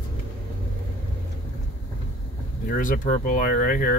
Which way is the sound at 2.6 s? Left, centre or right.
Left.